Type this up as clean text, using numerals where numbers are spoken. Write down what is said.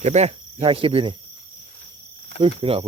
เก็บไหมถ่ายคลิปอยู่นี่ เฮ้ยพี่น้อง